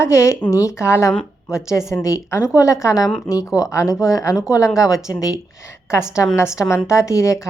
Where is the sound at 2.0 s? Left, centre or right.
Left.